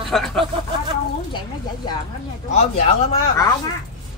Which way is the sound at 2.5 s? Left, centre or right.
Centre.